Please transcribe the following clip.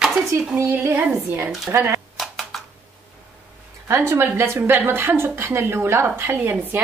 حتى تيتنيل ليها مزيان. ها نتوما البنات من بعد ما طحنتو الطحنه الأولى راه طحن ليا مزيان.